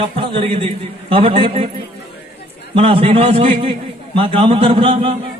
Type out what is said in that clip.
చెప్పడం జరిగింది. కాబట్టి మన శ్రీనివాస్ కి మా గ్రామం తరఫున.